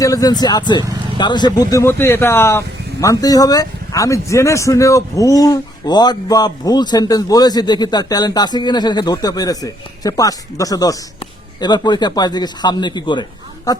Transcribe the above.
ইন্টেলিজেন্সি আছে, কারণ সে বুদ্ধিমতী, এটা মানতেই হবে। আমি জেনে শুনেও ভুল ওয়ার্ড বা ভুল সেন্টেন্স বলেছি, দেখি তার ট্যালেন্ট আছে কিনা, সে ধরতে পেরেছে। সে পাস 10-এ 10। এবার পরীক্ষা পাস, দেখি সামনে কি করে। আর